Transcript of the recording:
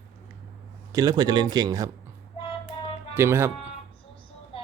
กินแล้วเผื่อจะเรียนเก่งครับ จริงไหมครับ